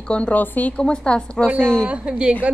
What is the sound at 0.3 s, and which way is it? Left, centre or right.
Speech, left.